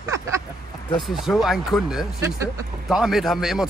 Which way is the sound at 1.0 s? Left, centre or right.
Centre.